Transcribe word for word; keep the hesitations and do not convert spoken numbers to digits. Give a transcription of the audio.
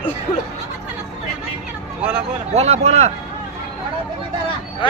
बोला बोला बोला बोला.